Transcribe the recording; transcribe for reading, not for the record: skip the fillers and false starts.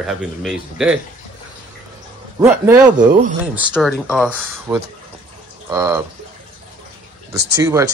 Having an amazing day. Right now, though, I am starting off with this 2x2